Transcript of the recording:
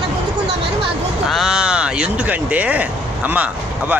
గుంజుకుందామని వాళ్ళు చూస్తున్నారు. ఎందుకంటే అమ్మా అవ్వ.